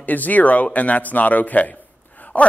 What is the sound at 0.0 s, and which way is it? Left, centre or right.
Speech, left.